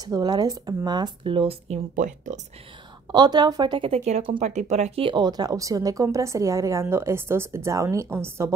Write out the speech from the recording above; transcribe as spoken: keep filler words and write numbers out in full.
Dólares más los impuestos. Otra oferta que te quiero compartir por aquí, otra opción de compra sería agregando estos Downy Unstoppable.